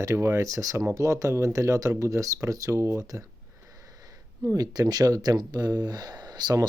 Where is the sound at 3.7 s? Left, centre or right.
Right.